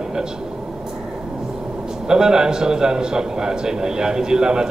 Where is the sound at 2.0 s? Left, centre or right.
Centre.